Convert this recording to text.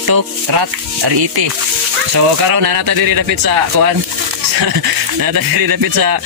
Tok Rat RET. So karon nanata diri dapit sa kuan. Nata diri dapit sa.